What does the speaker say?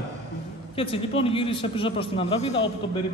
Και έτσι λοιπόν γύρισε πίσω προς την Ανδραβίδα, όπου τον